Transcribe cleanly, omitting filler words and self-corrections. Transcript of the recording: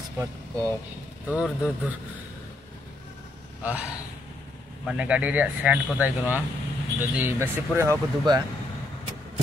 Spot ko dur dur dur. Mane gadi rea scent ko taikenoa. Jodi besi pure ho ko duba.